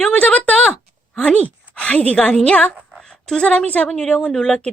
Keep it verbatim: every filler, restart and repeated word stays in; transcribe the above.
유령을 잡았다! 아니, 하이디가 아니냐? 두 사람이 잡은 유령은 놀랍게도